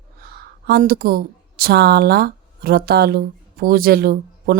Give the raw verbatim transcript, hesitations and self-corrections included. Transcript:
అందుకు చాలా వ్రతాలు, పూజలు. పున.